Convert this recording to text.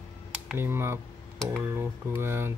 52.